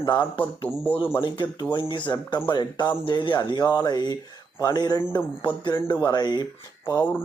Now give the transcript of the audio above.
49 மணிக்கு துவங்கி செப்டம்பர் 8ஆம் தேதி அதிகாலை 12:32 வரை.